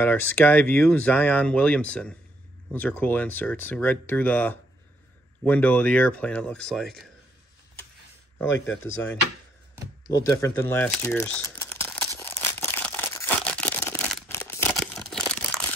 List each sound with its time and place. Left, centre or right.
0.0 s speech: centre
8.5 s speech: left
10.0 s crumpling: centre